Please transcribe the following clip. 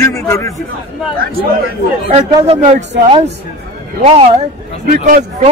Give me the reason. It doesn't make sense. Why? Because God.